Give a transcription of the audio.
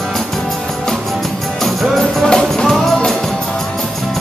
Heard it was a party.